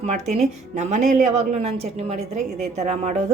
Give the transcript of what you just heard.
ಮಾಡ್ತೀನಿ. ನಮ್ಮ ಮನೆಯಲ್ಲಿ ಯಾವಾಗಲೂ ನಾನು ಚಟ್ನಿ ಮಾಡಿದರೆ ಇದೇ ಥರ ಮಾಡೋದು.